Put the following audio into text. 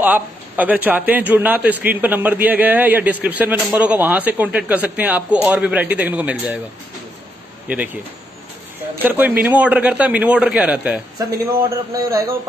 आप अगर चाहते हैं जुड़ना तो स्क्रीन पर नंबर दिया गया है या डिस्क्रिप्शन में नंबर होगा, वहां से कांटेक्ट कर सकते हैं, आपको और भी वैरायटी देखने को मिल जाएगा। ये देखिए सर, कोई मिनिमम ऑर्डर करता है, मिनिमम ऑर्डर क्या रहता है? Sir minimum order अपना जो रहेगा वो।